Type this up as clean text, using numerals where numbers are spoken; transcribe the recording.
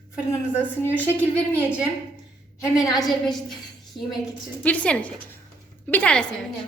Fırınımız ısınıyor. Şekil vermeyeceğim. Hemen acele yemek için. Bir sene şekil. Bir tanesini ver. Emine.